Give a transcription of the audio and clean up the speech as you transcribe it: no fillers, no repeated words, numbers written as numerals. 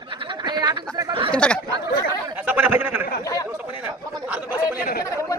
सपना पाहिजे ना.